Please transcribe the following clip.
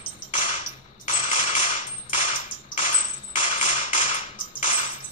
(no speech)